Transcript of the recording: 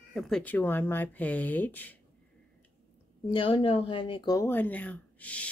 And put you on my page. No, no, honey, go on now. Shh.